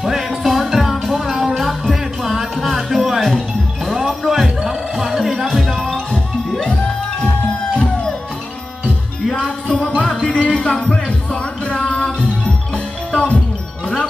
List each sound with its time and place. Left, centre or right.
0.0 s music: centre
3.2 s music: centre
4.6 s music: centre
6.6 s music: centre
9.3 s music: centre
10.4 s music: left